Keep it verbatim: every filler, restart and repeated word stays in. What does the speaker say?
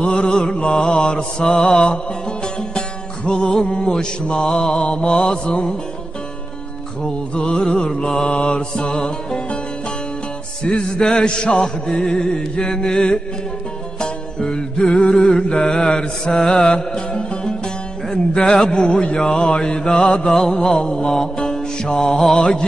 Kaldırırlarsa, kılınmış namazım kıldırırlarsa, sizde şah diyeni öldürürlerse, ben de bu yayladan valla şaha.